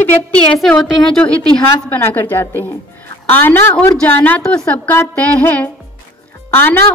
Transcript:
व्यक्ति ऐसे होते हैं जो इतिहास बनाकर जाते हैं। आना और जाना तो सबका तय है, आना।